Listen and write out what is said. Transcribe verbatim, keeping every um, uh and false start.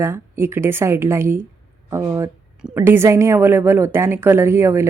इकडे साईडलाही डिझाईनही अवेलेबल होत्या आणि कलरही अवेलेबल.